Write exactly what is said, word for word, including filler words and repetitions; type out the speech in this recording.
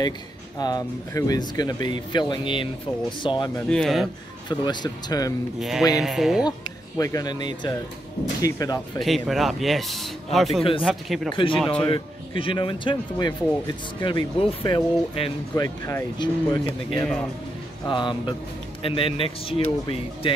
Um, who is going to be filling in for Simon Yeah. for, for the rest of term Yeah. three and four. We're going to need to keep it up for him. Keep it up, yes. Hopefully Uh, because, we'll have to keep it up tonight because you know, too. Because you know, in term three and four, it's going to be Will Farrell and Greg Page mm, working together. Yeah. Um, but and then next year will be Dan.